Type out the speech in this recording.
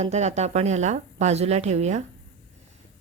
नंतर आता आपण ह्याला बाजूला ठेवूया.